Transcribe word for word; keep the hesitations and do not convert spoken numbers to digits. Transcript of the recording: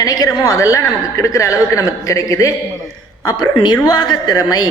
நினைக்கிறோமோ அதெல்லாம் நமக்கு கொடுக்குற அளவுக்கு நமக்கு கிடைக்குது. அப்புறம் நிர்வாக திறமை.